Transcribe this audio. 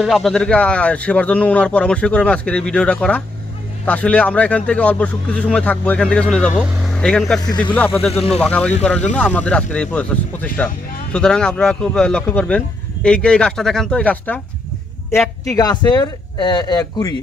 আপনাদেরকে সেবার জন্য ওনার পরামর্শ করে আজকের এই ভিডিওটা করা। তা আসলে আমরা এখান থেকে অল্প কিছু সময় থাকবো, এখান থেকে চলে যাব। এখানকার স্মৃতিগুলো আপনাদের জন্য ভাগাভাগি করার জন্য আমাদের আজকের এই প্রচেষ্টা। সুতরাং আপনারা খুব লক্ষ্য করবেন। এই গাছটা দেখান তো, এই গাছটা একটি গাছের কুড়ি।